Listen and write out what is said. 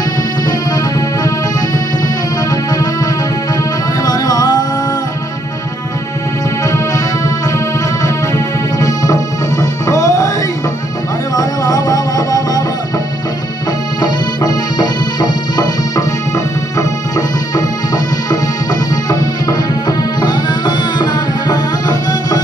अरे वा रे वा. ओय! अरे वा रे वा, वा, वा, वा, वा, वा.